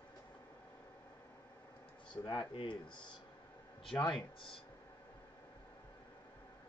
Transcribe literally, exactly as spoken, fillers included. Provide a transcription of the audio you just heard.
So that is Giants.